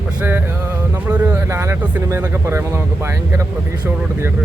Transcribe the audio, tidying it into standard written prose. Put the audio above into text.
പക്ഷേ നമ്മളൊരു ലാലേട്ടൻ സിനിമ എന്നൊക്കെ പറയുമ്പോൾ നമുക്ക് ഭയങ്കര പ്രതീക്ഷയോടുകൂടി തിയേറ്ററിൽ.